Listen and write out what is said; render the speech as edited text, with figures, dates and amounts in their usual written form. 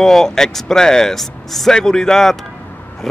Express, seguridad.